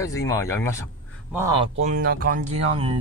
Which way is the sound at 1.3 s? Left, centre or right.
Centre.